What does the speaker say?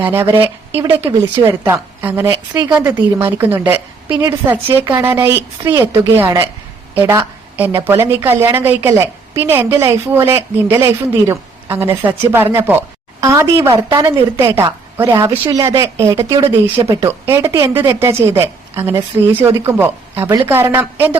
ഞാൻ അവരെ ഇവിടേക്ക് വിളിച്ചു വരുത്താം. അങ്ങനെ ശ്രീകാന്ത് തീരുമാനിക്കുന്നുണ്ട്. പിന്നീട് സച്ചിയെ കാണാനായി ശ്രീ എത്തുകയാണ്. എടാ, എന്നെ പോലെ നീ കല്യാണം കഴിക്കല്ലേ, പിന്നെ എന്റെ ലൈഫ് പോലെ നിന്റെ ലൈഫും തീരും. അങ്ങനെ സച്ചി പറഞ്ഞപ്പോ ആദ്യം ഈ വർത്താനം നിർത്തേട്ടാ, ഒരാവശ്യമില്ലാതെ ഏട്ടത്തിയോട് ദേഷ്യപ്പെട്ടു. ഏട്ടത്തി എന്ത് തെറ്റാ ചെയ്തേ? അങ്ങനെ ശ്രീ ചോദിക്കുമ്പോ അവള് കാരണം എന്റെ